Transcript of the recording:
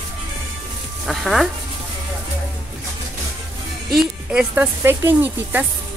Ajá. Y estas pequeñititas.